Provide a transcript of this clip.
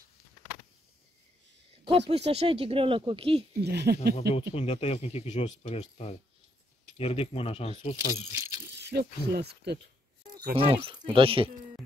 Capul ăsta așa e de greu la copii. Da. Acum eu îți spun, de-atât el când chic jos, părești tare. Iar ridic mâna așa în sus, faci așa. Eu să las cu totul. Nu, da și.